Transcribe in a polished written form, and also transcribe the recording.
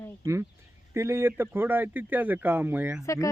हं? तिला येतं खोडाय, ते त्याचं काम आहे.